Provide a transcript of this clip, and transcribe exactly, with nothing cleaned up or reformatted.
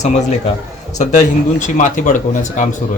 समजले का? सध्या हिंदूंची माथी भडकवण्याचं काम सुरू आहे.